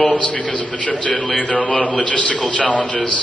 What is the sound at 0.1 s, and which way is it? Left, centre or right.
A man's voice, left.